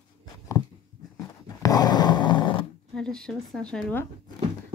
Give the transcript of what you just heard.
معلش بس عشان الوقت.